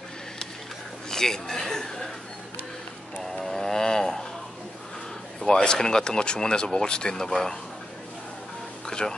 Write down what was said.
이게 있네. 이거 아이스크림 같은 거 주문해서 먹을 수도 있나 봐요. 그죠?